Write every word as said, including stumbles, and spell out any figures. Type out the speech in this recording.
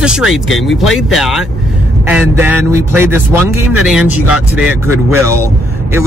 The charades game. We played that. And then we played this one game that Angie got today at Goodwill. It